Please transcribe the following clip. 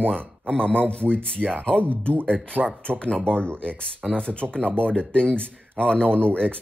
A ama amanfoɔ etie a, how you do a track talking about your ex anaasɛ talking about the things a na ɔno wo ex.